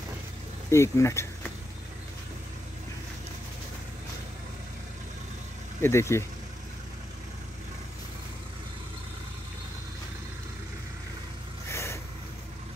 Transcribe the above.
एक मिनट, ये देखिए।